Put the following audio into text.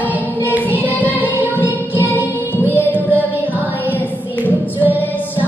എന്റെ സിരകളിലുദിക്കനി ഉയരുക വിഹായസിൽ ഉജ്ജ്വല.